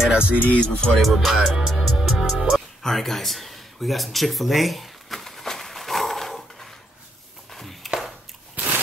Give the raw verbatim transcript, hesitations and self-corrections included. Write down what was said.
Hand out C Ds before they would buy it. All right, guys, we got some Chick-fil-A.